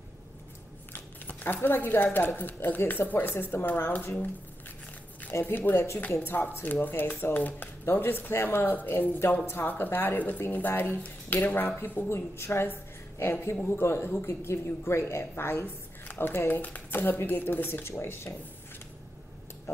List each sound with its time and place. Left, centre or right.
0.9 s a sound: left
2.1 s a woman's voice: left
5.3 s speech: left
6.1 s a woman's voice: left
12.1 s a woman's voice: left